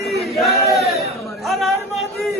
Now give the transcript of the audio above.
Har Har Modi.